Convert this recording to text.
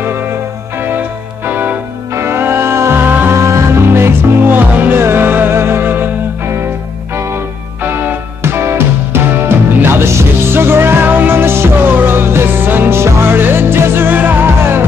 Makes me wonder. Now the ships are ground on the shore of this uncharted desert isle.